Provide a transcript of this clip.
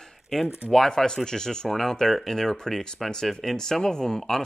And Wi-Fi switches just weren't out there, and they were pretty expensive. And some of them, honestly,